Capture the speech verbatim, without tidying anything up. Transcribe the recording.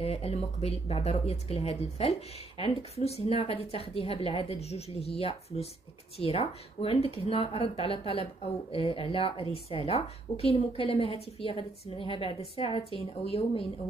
المقبل بعد رؤيتك لهذا الفال. عندك فلوس هنا غادي تاخديها بالعدد جوج اللي هي فلوس كثيرة، وعندك هنا رد على طلب أو على رسالة، وكاين مكالمة هاتفيه غادي تسمعيها بعد ساعتين أو يومين أو.